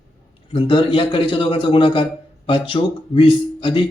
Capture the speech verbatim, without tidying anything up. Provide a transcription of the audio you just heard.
नंतर या कडेच्या दोघांचा गुणाकार पाच चौक वीस अधिक.